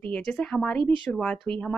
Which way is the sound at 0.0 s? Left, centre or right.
Centre.